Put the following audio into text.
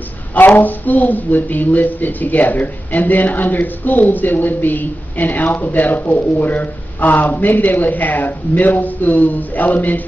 All schools would be listed together, and then under schools, it would be in alphabetical order. Maybe they would have middle schools, elementary.